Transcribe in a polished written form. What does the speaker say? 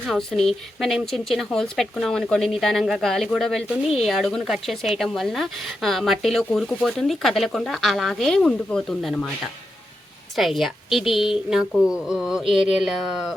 హౌస్ని మనం చిన్న చిన్న హోల్స్ పెట్టుకున్నాం అనుకోండి, నిదానంగా గాలి కూడా వెళ్తుంది. ఈ అడుగును కట్ చేసేయటం వలన మట్టిలో కూరుకుపోతుంది, కదలకుండా అలాగే ఉండిపోతుంది అనమాట. నెక్స్ట్ ఐడియా, ఇది నాకు ఏరియల్.